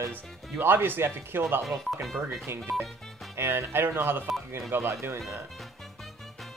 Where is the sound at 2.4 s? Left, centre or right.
Right.